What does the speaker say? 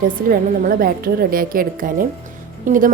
വേണം നമ്മൾ ബാറ്റർ റെഡിയാക്കി എടുക്കാൻ. ഇനി ഇത്.